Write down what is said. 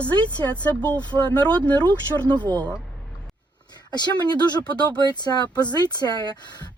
Позиція — це був народний рух Чорновола. А ще мені дуже подобається позиція.